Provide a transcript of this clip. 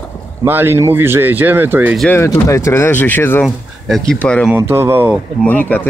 Malin mówi, że jedziemy, to jedziemy. Tutaj trenerzy siedzą, ekipa remontowa. O, Monika.